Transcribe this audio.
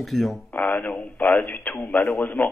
Client. Ah non, pas du tout, malheureusement.